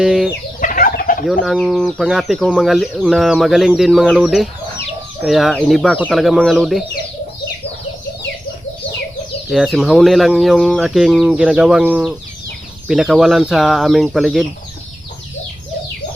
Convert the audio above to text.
Yun ang pangati ko na magaling din, mga lodi. Kaya iniba ko talaga, mga lodi. Kaya si Mahoney lang yung aking ginagawang pinakawalan sa aming paligid.